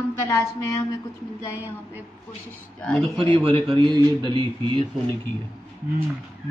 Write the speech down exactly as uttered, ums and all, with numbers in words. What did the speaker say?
हम तलाश में हैं, हमें कुछ मिल जाए यहाँ पे, कोशिश जारी है। मुजफ्फर ये बरे करिए, ये डली थी, ये सोने की है। हम्म।